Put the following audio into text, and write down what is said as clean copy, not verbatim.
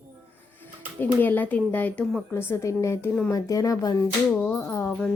ತಿಂಡಿ ಎಲ್ಲ ತಿಂದಾಯಿತು, ಮಕ್ಕಳು ಸಹ ತಿಂಡಿ ಆಯಿತು. ಇನ್ನು ಮಧ್ಯಾಹ್ನ ಬಂದು ಒಂದು.